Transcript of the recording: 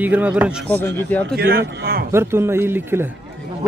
21-qozon ketyapti. Demak, 1 tonna 50 kilo.